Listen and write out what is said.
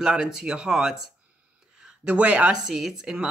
blood into your heart. The way I see it, in my